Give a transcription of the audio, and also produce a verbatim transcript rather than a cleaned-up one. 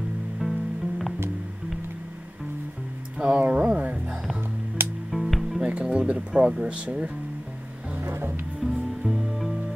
Alright, making a little bit of progress here.